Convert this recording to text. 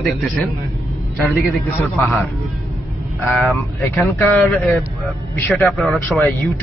দেখতেছেন, চারিদিকে দেখতেছেন পাহাড়। এখানকার বিষয়টা আপনার অনেক সময় ইউটিউব।